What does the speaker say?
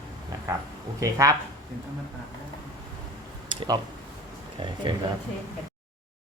นะครับ โอเคครับ เป็นอมตะได้ ตอบ โอเคครับ